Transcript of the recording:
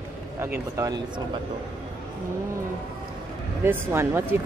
Ginbutangan nila sang bato. This one, what do you